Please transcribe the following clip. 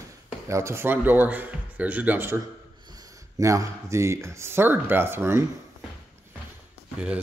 Out the front door, there's your dumpster. Now, the third bathroom is